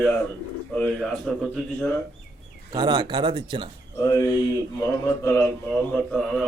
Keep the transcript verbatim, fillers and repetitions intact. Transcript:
আর ওই আশ্রয় করতে দিছে না। কারা কারা দিচ্ছে না? ওই মোহাম্মদ বেলাল, মোহাম্মদ রানা।